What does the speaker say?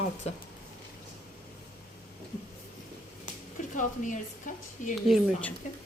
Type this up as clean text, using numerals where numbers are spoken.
6. 46'nın yarısı kaç? 23 23. santim.